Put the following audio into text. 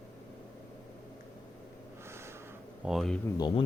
이거 너무.